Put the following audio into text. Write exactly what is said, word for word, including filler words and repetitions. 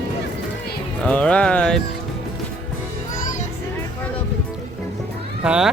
Alright. Ha?